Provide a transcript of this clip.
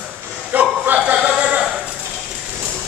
Go! Drive, drive, drive, drive, drive.